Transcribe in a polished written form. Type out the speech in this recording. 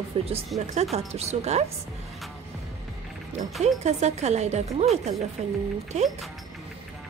ፍሪጅ ውስጥ መክተት አትርሱ guys። Okay፣ ከዛ ከላይ ደግሞ የተረፈኝን ኬክ።